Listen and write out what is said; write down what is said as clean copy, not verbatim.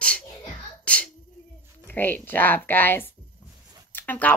T, T. Great job, guys. I've got